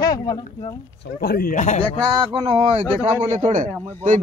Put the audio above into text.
দেখা আকৌ নহয়, দেখা বলে থোড়ে।